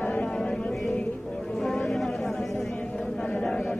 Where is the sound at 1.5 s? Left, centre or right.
Centre.